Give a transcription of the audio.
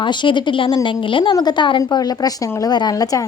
Wash ചെയ്തിട്ടില്ല എന്നുണ്ടെങ്കിൽ നമുക്ക് താരൻ പോലുള്ള പ്രശ്നങ്ങൾ വരാനുള്ള ചാൻസ്.